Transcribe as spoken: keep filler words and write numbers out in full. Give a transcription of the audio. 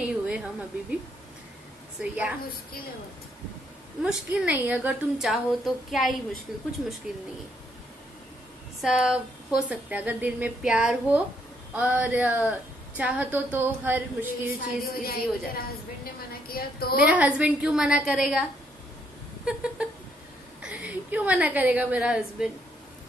नहीं हुए हम अभी भी। सो या मुश्किल है वो। मुश्किल नहीं है, अगर तुम चाहो तो क्या ही मुश्किल, कुछ मुश्किल नहीं है, सब हो सकता है अगर दिल में प्यार हो और चाहत हो तो हर मुश्किल चीज इजी हो जाए। मेरा हस्बैंड ने मना किया तो? मेरा हस्बैंड क्यों मना करेगा? क्यों मना करेगा मेरा हस्बैंड?